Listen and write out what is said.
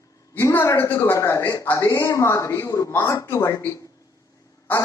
இன்னொரு இடத்துக்கு வர்றாரு. அதே மாதிரி ஒரு மாட்டு வண்டி.